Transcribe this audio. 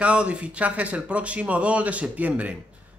De fichajes el próximo 2 de septiembre.